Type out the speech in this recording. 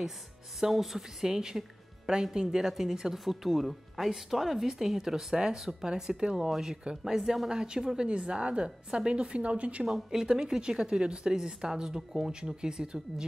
São o suficiente para entender a tendência do futuro. A história vista em retrocesso parece ter lógica, mas é uma narrativa organizada sabendo o final de antemão. Ele também critica a teoria dos três estados do Comte no quesito de